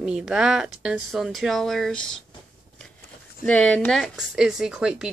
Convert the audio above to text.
Me that, and it's only $2. Then next is the Quake